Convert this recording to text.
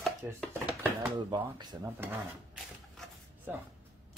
Just get out of the box and up and running. So.